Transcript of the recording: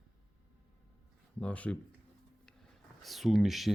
Нашої суміші.